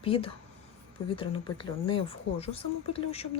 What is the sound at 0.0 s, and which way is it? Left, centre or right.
Speech, centre.